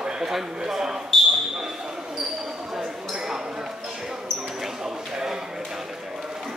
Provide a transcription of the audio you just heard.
我睇唔到咩事。